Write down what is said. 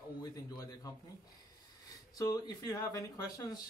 Always enjoy their company. So if you have any questions,